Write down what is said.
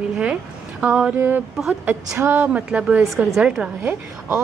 है और बहुत अच्छा मतलब इसका रिज़ल्ट रहा है। और।